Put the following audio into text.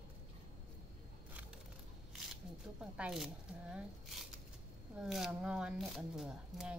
Mình tuốt bằng tay đó. Vừa ngon lại còn vừa nhanh.